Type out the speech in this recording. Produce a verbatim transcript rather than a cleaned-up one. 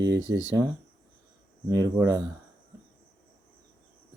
వేసేసాం. మీరు కూడా.